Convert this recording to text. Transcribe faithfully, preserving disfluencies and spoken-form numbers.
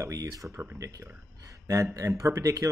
That we used for perpendicular. That, and perpendicular.